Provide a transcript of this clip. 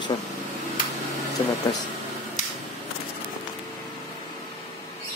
Coba tes.